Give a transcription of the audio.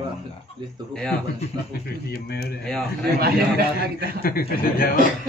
Ayo. Diem ya udah. Ayo, kalian jawab. Jawab.